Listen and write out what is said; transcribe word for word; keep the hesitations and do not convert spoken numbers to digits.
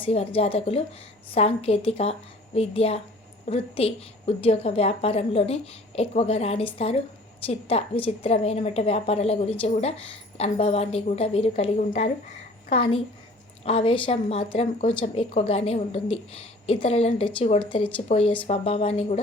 వారి జాతకులు సాంకేతిక విద్య, వృత్తి, ఉద్యోగ, వ్యాపారంలోనే ఎక్కువగా రాణిస్తారు. చిత్త విచిత్రమైన వ్యాపారాల గురించి కూడా అనుభవాన్ని కూడా వీరు కలిగి ఉంటారు. కానీ ఆవేశం మాత్రం కొంచెం ఎక్కువగానే ఉంటుంది. ఇతరులను రెచ్చగొడితే రెచ్చిపోయే స్వభావాన్ని కూడా.